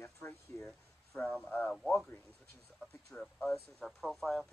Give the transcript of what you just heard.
Gift right here from Walgreens, which is a picture of us as our profile.